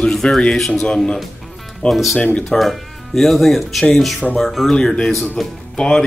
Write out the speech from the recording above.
There's variations on the same guitar. The other thing that changed from our earlier days is the body.